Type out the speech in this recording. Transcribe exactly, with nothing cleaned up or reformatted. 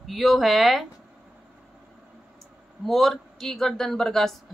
यो है मोर की गर्दन बरगा।